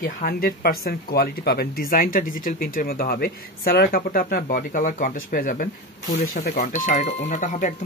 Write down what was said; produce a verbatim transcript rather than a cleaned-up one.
Hundred percent quality পাবেন। ডিজাইনটা digital প্রিন্টের মধ্যে হবে। সালোয়ার কাপড়টা আপনার body colour contrast পেয়ে যাবেন, ফুলের সাথে কন্ট্রাস্ট। আর এটা ওনাটা হবে একদম।